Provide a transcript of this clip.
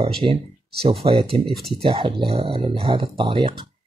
سوف يتم افتتاح هذا الطريق.